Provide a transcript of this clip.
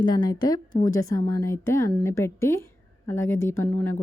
ఇలానైతే పూజ సామాన్ అయితే అన్నీ పెట్టి అలాగే దీపం నూనె.